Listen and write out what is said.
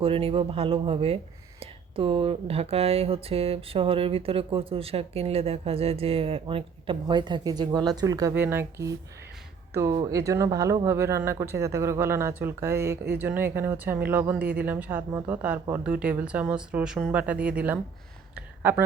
করে নিব ভালোভাবে। তো ঢাকায় হচ্ছে শহরের ভিতরে কচু শাক কিনলে দেখা যায় যে অনেক একটা ভয় থাকে যে গলা চুলকাবে নাকি, তো এই জন্য ভালোভাবে রান্না করছি যাতে করে গলা না চুলকায়। এই জন্য এখানে হচ্ছে আমি লবণ দিয়ে দিলাম স্বাদ মতো, তারপর 2 টেবিল চামচ রসুন বাটা দিয়ে দিলাম। আপনারা